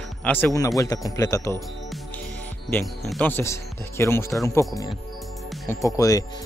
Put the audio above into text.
Hace una vuelta completa todo. Bien, entonces les quiero mostrar un poco, miren, un poco de